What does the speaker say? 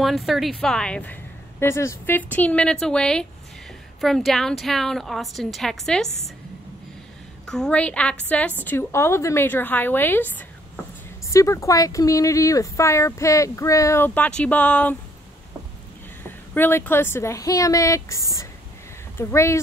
135. This is 15 minutes away from downtown Austin, Texas. Great access to all of the major highways. Super quiet community with fire pit, grill, bocce ball. Really close to the hammocks, the